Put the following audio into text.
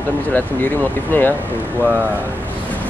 Kalian bisa lihat sendiri motifnya ya. Tuh, wah.